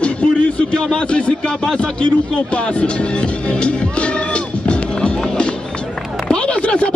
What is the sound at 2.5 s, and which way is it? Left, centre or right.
Music, left.